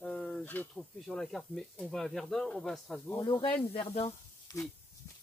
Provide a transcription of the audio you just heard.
Je ne trouve plus sur la carte, mais on va à Verdun, on va à Strasbourg. En Lorraine, Verdun. Oui.